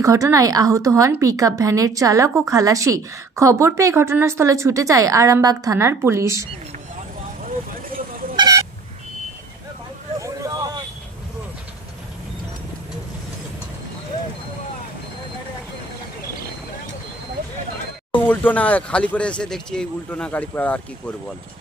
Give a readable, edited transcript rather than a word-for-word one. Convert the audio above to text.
ঘটনায় আহত হন পিকআপ ভ্যানের চালক ও খালাসি। খবর পেয়ে ঘটনাস্থলে ছুটে যায় আরামবাগ থানার পুলিশ। উল্টো না খালি করে এসে দেখছি এই উল্টো না গাড়ি, আর কি করবো বল।